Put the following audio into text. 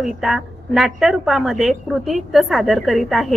कविता नाट्यरूपामध्ये कृतीयुक्त सादर करीत आहे.